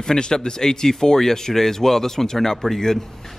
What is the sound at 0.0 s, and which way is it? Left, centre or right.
Speech, left.